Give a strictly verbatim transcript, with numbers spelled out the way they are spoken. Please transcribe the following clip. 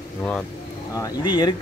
ஆ, இது எருக்கு.